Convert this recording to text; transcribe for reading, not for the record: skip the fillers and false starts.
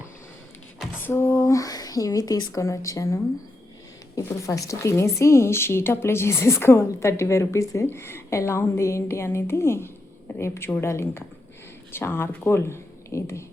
So ఇవి తీసుకొని వచ్చాను. ఇప్పుడు ఫస్ట్ తినేసి షీట్ అప్లై చేసేసుకోవాలి. 35 రూపీస్. ఎలా ఉంది ఏంటి అనేది రేపు చూడాలి. ఇంకా చార్కోల్ ఇది.